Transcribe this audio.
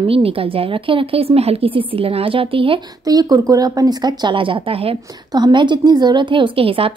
निकल जाए। रखे रखे इसमें हल्की सी सीलन आ जाती है तो ये कुरकुरापन इसका चला जाता है। तो हमें जितनी ज़रूरत है उसके हिसाब।